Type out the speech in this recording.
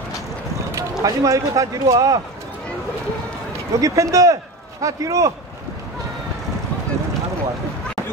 가지 말고 다 뒤로 와. 여기 팬들 다 뒤로.